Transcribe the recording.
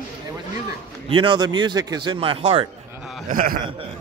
Hey, where's the music? You know, the music is in my heart.